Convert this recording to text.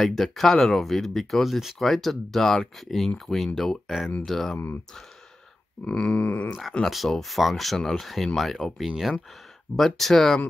Like the color of it, because it's quite a dark ink window and not so functional in my opinion. But